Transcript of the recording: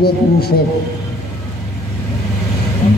পুৰুষক।